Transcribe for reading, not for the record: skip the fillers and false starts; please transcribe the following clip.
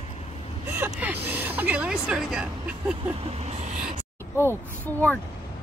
Okay, let me start again. Oh, Ford.